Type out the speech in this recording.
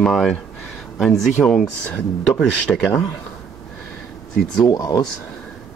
Mal ein Sicherungsdoppelstecker. Sieht so aus.